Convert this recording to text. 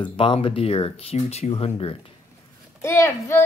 Bombardier Q200. Yeah, really.